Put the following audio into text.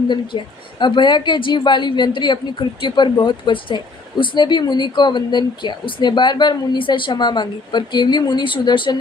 वंदन किया। अभया के जीव वाली व्यंतरी अपनी कृत्यों पर बहुत पछताई। उसने भी मुनि को वंदन किया। उसने बार बार मुनि से क्षमा मांगी, पर केवली मुनि सुदर्शन।